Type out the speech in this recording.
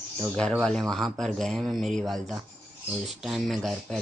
तो घर वाले वहाँ पर गए हैं, मेरी वालदा, तो इस टाइम मैं घर पर।